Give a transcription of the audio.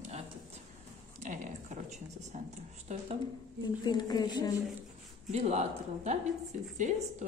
Этот, короче, in the center. Что это? Infiltration. Bilateral, да, видите, здесь.